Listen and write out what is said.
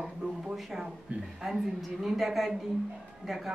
KuDomboshawa. Hanzi ndini ndakadi.